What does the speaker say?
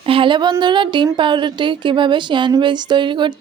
Hello বন্ধুরা, ডিম পাউরুটি কীভাবে স্যান্ডউইচ তৈরি করতে।